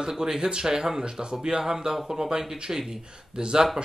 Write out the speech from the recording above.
دلته ګورئ، هیڅ شی هم نشته، خو بیا هم دا په خپل مابین کې څه دي؟ د ضرب په.